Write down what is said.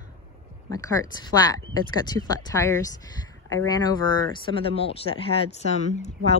My cart's flat. It's got two flat tires. I ran over some of the mulch that had some wild